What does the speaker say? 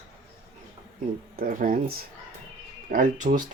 Friends, అది చూస్తే.